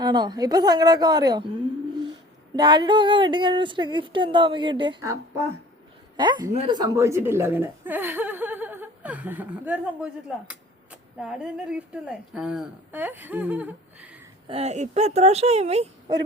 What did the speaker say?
ആണോ? ഇപ്പൊ സങ്കടമൊക്കെ മാറിയോ? ഡാഡിയുടെ വക wedding anniversary gift എന്താ അമ്മയ്ക്ക് കിട്ടിയേ? അപ്പ ഇന്നുവരെ സംഭവിച്ചിട്ടില്ല അങ്ങനെ. ഇതുവരെ സംഭവിച്ചിട്ടില്ല. ഡാഡി തന്നെ ഒരു ഗിഫ്റ്റ് അല്ലേ? ആ. ഇപ്പൊ എത്ര വർഷമായി അമ്മ?